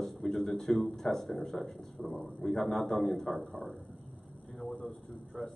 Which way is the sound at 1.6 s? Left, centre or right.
Left.